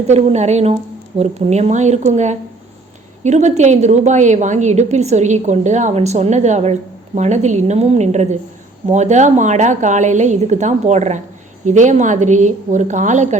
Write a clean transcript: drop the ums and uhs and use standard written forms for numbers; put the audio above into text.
தெருவு நிறையணும், ஒரு புண்ணியமாக இருக்குங்க. 25 ரூபாயை வாங்கி இடுப்பில் சொருகி கொண்டு அவன் சொன்னது அவள் மனதில் இன்னமும் நின்றது. மொத மாடா காலையில் இதுக்கு தான் போடுறேன். இதே மாதிரி ஒரு காலை.